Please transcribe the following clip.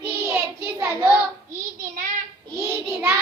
ಹೆಚ್ಚಿಸಲು ಈ ದಿನ. ಈ ದಿನ.